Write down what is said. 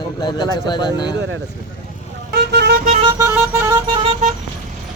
1,10,000 అని.